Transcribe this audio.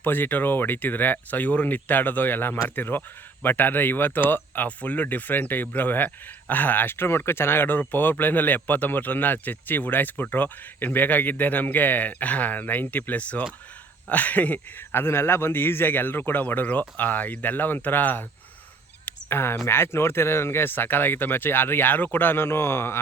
ಅಪೋಸಿಟರು ಹೊಡಿತಿದ್ರೆ, so ಇವರು ನಿತ್ತಾಡೋದು ಎಲ್ಲ ಮಾಡ್ತಿದ್ರು. ಬಟ್ ಆದರೆ ಇವತ್ತು ಫುಲ್ಲು ಡಿಫ್ರೆಂಟ್ ಇಬ್ಬರವೇ. ಅಷ್ಟರ ಮಟ್ಕು ಚೆನ್ನಾಗಿ ಆಡೋರು. ಪವರ್ ಪ್ಲೇನಲ್ಲಿ 79 ರನ್ನ ಚಚ್ಚಿ ಉಡಾಯಿಸ್ಬಿಟ್ರು. ಇನ್ನು ಬೇಕಾಗಿದ್ದೆ ನಮಗೆ 90 ಪ್ಲಸ್ಸು. ಅದನ್ನೆಲ್ಲ ಬಂದು ಈಸಿಯಾಗಿ ಎಲ್ಲರೂ ಕೂಡ ಹೊಡೆದ್ರು. ಇದೆಲ್ಲ ಒಂಥರ ಮ್ಯಾಚ್ ನೋಡ್ತಿದ್ರೆ ನನಗೆ ಸಖತ್ತಾಗಿತ್ತು ಮ್ಯಾಚ್. ಆದರೆ ಯಾರೂ ಕೂಡ ನಾನು.